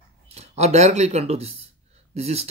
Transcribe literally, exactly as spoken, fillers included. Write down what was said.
Or directly you can do this. This is.